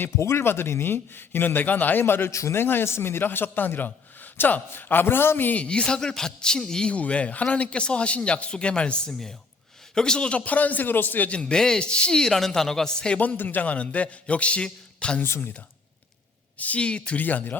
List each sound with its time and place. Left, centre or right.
0.2 s speech: left
2.3 s a man's voice: left
2.6 s speech: left
5.5 s a man's voice: left
6.9 s a man's voice: left
11.3 s a man's voice: left
13.1 s a man's voice: left
16.6 s a man's voice: left
17.2 s a man's voice: left